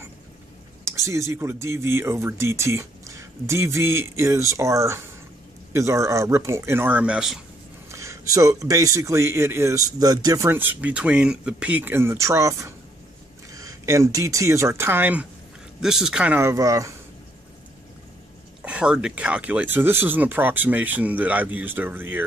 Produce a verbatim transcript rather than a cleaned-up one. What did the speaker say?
C is equal to D V over D T. D V is our is our uh, ripple in R M S. So basically it is the difference between the peak and the trough, and D T is our time. This is kind of uh, hard to calculate. So this is an approximation that I've used over the years.